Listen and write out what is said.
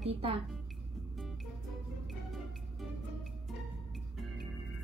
Tita.